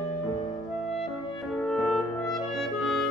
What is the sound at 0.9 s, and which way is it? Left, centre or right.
Clarinet, centre.